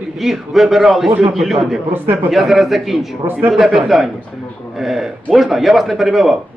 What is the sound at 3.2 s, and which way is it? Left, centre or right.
Speech, right.